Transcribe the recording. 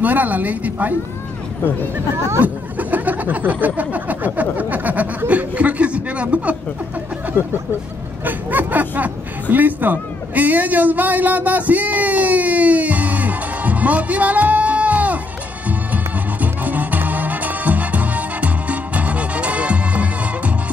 ¿No era la Lady Pie? Creo que sí era, ¿no? Listo. Y ellos bailan así. ¡Motívalos!